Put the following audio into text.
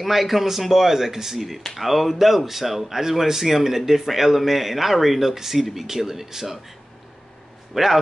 He might come with some bars at Conceited. I don't know. So I just want to see him in a different element, and I already know Conceited be killing it. So without